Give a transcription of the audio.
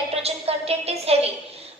Nitrogen content is heavy.